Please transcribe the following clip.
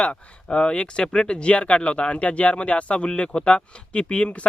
वेळा एक separate GR काढला होता आणि त्या GRमध्ये असा उल्लेख होता की PM किसान.